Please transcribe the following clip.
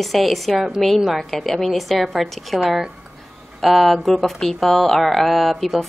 Say is your main market? I mean, is there a particular group of people or people